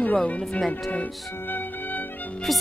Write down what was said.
Roll of Mentos.